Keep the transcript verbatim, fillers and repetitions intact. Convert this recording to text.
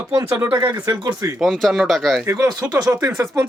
পঞ্চান্ন টাকা আগে সেল করছি। পঞ্চান্ন টাকায়। এগুলো ছোট সহ তিন সাইজ।